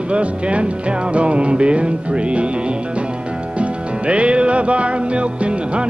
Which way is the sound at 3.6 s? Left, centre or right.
Right.